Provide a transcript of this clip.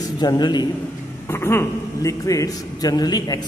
Generally liquids generally.